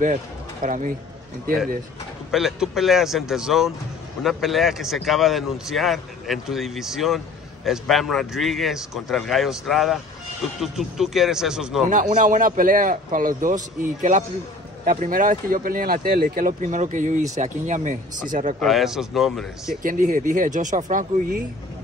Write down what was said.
Ver para mí, ¿entiendes? Tú peleas en DAZN, una pelea que se acaba de anunciar en tu división es Bam Rodríguez contra el Gallo Estrada. Tú quieres esos nombres. Una buena pelea para los dos y que la primera vez que yo peleé en la tele, ¿qué es lo primero que yo hice? ¿A quién llamé? Si se recuerda. A esos nombres. ¿Quién dije? Dije Joshua Franco y...